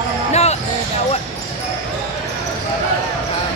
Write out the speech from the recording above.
No, what?